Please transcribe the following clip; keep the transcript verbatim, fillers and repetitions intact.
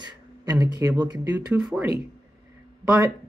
and the cable can do two forty. But